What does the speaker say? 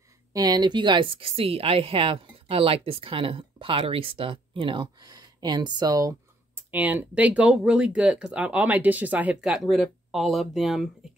And if you guys see, I like this kind of pottery stuff, you know, and so, and they go really good because all my dishes, I have gotten rid of all of them.